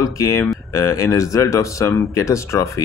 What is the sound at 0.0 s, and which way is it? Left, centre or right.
Speech, left.